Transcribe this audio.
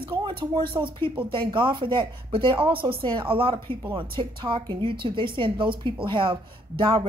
Going towards those people, thank God for that. But they're also saying a lot of people on TikTok and YouTube, they saying those people have direct.